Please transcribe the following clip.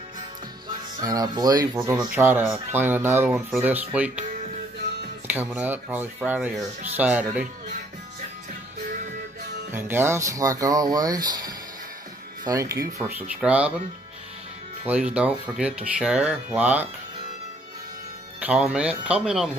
And I believe we're going to try to plan another one for this week coming up, probably Friday or Saturday. And guys, like always, thank you for subscribing. Please don't forget to share, like, comment. Comment on